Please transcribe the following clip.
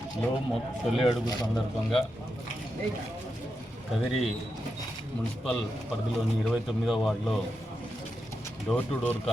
లో తొలి అడుగు సందర్భంగా కదిరి మున్సిపల్ పరిధిలోని 29వ వార్డులో door to door.